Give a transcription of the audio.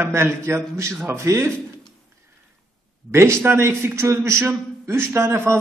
Tembellik yapmışız hafif. 5 tane eksik çözmüşüm. 3 tane fazla.